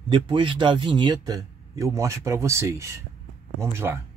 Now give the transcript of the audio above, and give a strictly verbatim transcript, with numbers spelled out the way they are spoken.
Depois da vinheta eu mostro para vocês. Vamos lá.